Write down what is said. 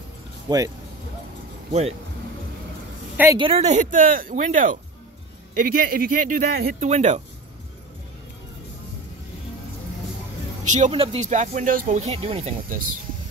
Wait. Wait. Hey, get her to hit the window. If you can't do that, hit the window. She opened up these back windows, but we can't do anything with this.